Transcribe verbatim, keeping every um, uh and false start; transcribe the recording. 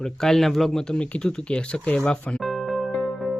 કાલના બ્લોગમાં તમને કીધું હતું કે સક્કરિયા બાફવાના.